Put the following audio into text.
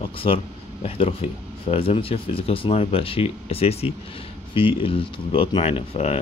أكثر احترافية. فزي ما انت شايف الذكاء الصناعي بقى شيء أساسي في التطبيقات معانا.